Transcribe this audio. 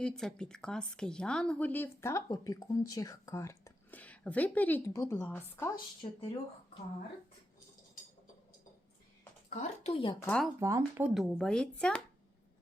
Підказки янголів та опікунчих карт. Виберіть, будь ласка, з чотирьох карт карту, яка вам подобається.